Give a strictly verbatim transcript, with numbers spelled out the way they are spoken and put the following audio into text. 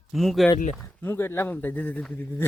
મૂકે એટલે મૂકે એટલે આમ થાય.